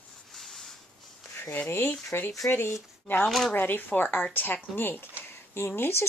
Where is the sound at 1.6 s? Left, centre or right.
Left.